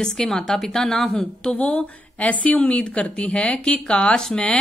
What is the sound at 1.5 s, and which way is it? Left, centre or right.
Speech, left.